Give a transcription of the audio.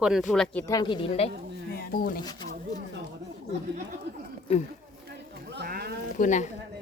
คนธุรกิจทางที่ดินได้ ปูนี่ พูดนะ